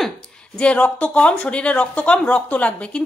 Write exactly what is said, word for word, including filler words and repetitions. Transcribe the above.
যে রক্ত কম, শরীরে রক্ত কম, রক্ত লাগবে, কিন্তু।